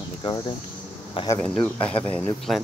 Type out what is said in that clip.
In the garden. I have a new plant.